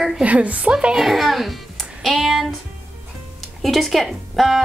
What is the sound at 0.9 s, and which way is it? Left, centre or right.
Speech, centre.